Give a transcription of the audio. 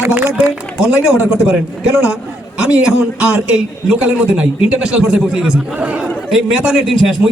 ভালো লাগবে অনলাইনে অর্ডার করতে পারেন, কেননা আমি এখন আর এই লোকালের মধ্যে নাই, ইন্টারন্যাশনাল পর্যায়ে পৌঁছে গেছি। এই মেতানের দিন শেষ।